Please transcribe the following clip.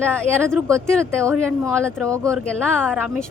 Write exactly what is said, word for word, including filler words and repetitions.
ಯಾರಾದರೂ ಗೊತ್ತಿರುತ್ತೆ, Orion mall ಹತ್ರ ಹೋಗೋರಿಗೆಲ್ಲ ರಾಮೇಶ್.